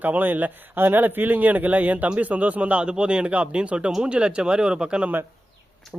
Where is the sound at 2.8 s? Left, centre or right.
Right.